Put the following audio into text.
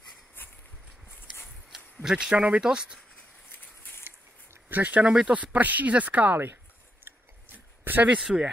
Břečťanovitost. Břečťanovitost prší ze skály. Převisuje.